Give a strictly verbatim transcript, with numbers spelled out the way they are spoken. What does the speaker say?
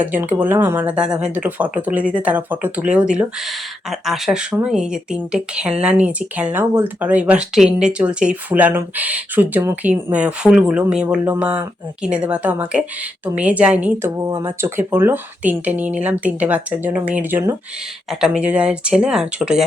একজনকে বললাম আমার দাদা ভাই দুটো ফটো তুলে দিতে, তারা ফটো তুলেও দিল। আর আসার সময় এই যে তিনটে খেলনা নিয়েছি, খেলনাও বলতে পারো, এবার ট্রেন্ডে চলছে এই ফুলানো সূর্যমুখী ফুলগুলো। মেয়ে বললো মা কিনে দেবা তো আমাকে, তো মেয়ে যায়নি, তবুও আমার চোখে পড়লো, তিনটে নিয়ে নিলাম, তিনটে বাচ্চার জন্য, মেয়ের জন্য, একটা মেজো জায়ের ছেলে আর ছোটো জায়ের।